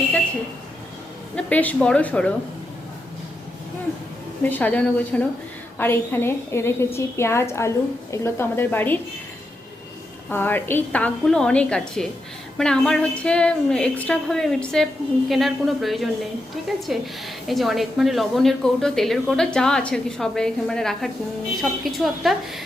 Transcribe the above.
ঠিক আছে, না বেশ বড় সড়ো, বেশ সাজানো গোছানো। আর এইখানে রেখেছি পেঁয়াজ, আলু, এগুলো তো আমাদের বাড়ির। আর এই তাকগুলো অনেক আছে, মানে আমার হচ্ছে এক্সট্রাভাবে মিটসে কেনার কোনো প্রয়োজন নেই, ঠিক আছে। এই যে অনেক মানে লবণের কৌটো, তেলের কৌটো যা আছে আর কি সব মানে রাখার সব কিছু একটা।